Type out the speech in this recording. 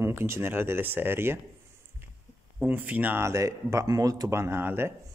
Comunque in generale delle serie. Un finale molto banale.